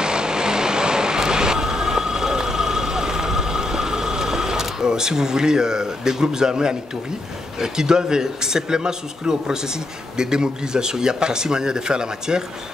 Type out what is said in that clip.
Si vous voulez, des groupes armés en Ituri qui doivent simplement souscrire au processus de démobilisation. Il n'y a pas si manière de faire la matière.